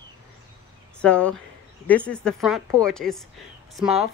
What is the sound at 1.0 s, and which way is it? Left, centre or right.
Speech, centre.